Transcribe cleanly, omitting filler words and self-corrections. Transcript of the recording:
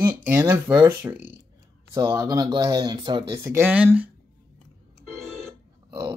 Anniversary. So I'm gonna go ahead and start this again. Oh.